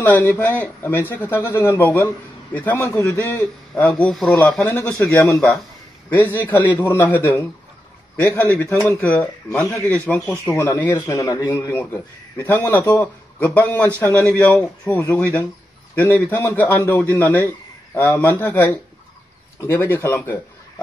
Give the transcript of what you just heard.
निफ्राय मोनसे खोथाखौ जों होनबावगोन, बिथांमोनखौ जुदि गहपुराव लाफानोनो गोसो गैयामोनबा बे जे खालि धरना होदों बे खालि बिथांमोनखौ मानि थाखाय एसेबां खस्थ' होनानै हेरेसमेन्ट होनानै लिंहरखो? बिथांमोनाथ' गोबां मानसि थांनानै बेयाव सहजुग हैदों। दिनै बिथांमोनखौ आन्दोआव दोननानै मानि थाखाय बेबायदि खालामखो?